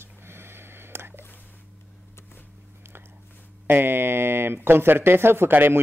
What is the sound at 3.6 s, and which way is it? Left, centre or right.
A man's voice, right.